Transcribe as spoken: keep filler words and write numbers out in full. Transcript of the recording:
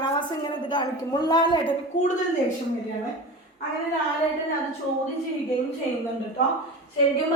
ഷാനവാസ് ഇങ്ങനെ ഇത് കാണിക്കുമ്പോൾ ലാലേട്ടന് കൂടുതൽ ദേഷ്യം വരികയാണ്. അങ്ങനെ ലാലേട്ടൻ അത് ചോദ്യം ചെയ്യുകയും ചെയ്യുന്നുണ്ട് കേട്ടോ. ശരിക്കും.